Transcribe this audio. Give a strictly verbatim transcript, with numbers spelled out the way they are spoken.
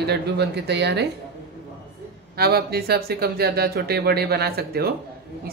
लड्डू बनके तैयार है। आप अपने हिसाब से कम ज़्यादा छोटे बड़े बना सकते हो।